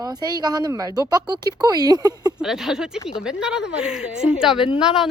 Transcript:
세희가 하는 말, no 빠꾸 keep going. 아니, 나 솔직히 이거 맨날 하는 말인데. 진짜 맨날 하는.